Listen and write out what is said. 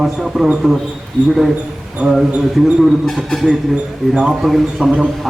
ആശാപ്രവർത്തകർ ഇവിടെ തിരുവനന്തപുരത്ത് സെക്രട്ടേറിയറ്റിൽ രാപ്പകൽ സമരം.